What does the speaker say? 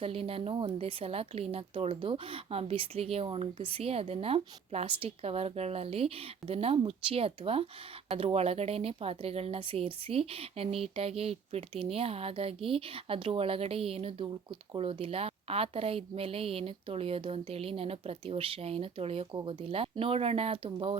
ಅಲ್ಲಿ ನಾನು ಒಂದೇ ಸಲ ಕ್ಲೀನಾಗಿ ತೊಳೆದು ಬಿಸಿಲಿಗೆ ಒಣಗಿಸಿ ಅದನ್ನು ಪ್ಲಾಸ್ಟಿಕ್ ಕವರ್ಗಳಲ್ಲಿ ಅದನ್ನು ಮುಚ್ಚಿ ಅಥವಾ ಅದ್ರ ಒಳಗಡೆನೇ ಪಾತ್ರೆಗಳನ್ನ ಸೇರಿಸಿ ನೀಟಾಗಿ ಇಟ್ಬಿಡ್ತೀನಿ. ಹಾಗಾಗಿ ಅದ್ರ ಒಳಗಡೆ ಏನು ಧೂಳು ಕೂತ್ಕೊಳ್ಳೋದಿಲ್ಲ. ಆ ಥರ ಇದ್ಮೇಲೆ ಏನಕ್ಕೆ ತೊಳೆಯೋದು ಅಂತೇಳಿ ನಾನು ಪ್ರತಿ ವರ್ಷ ಏನು ತೊಳೆಯೋಕೆ ಹೋಗೋದಿಲ್ಲ. ನೋಡೋಣ, ತುಂಬ.